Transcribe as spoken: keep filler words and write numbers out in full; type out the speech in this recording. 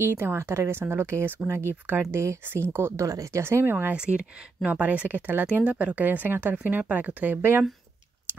Y te van a estar regresando lo que es una gift card de cinco dólares. Ya sé, me van a decir, no aparece que está en la tienda, pero quédense hasta el final para que ustedes vean.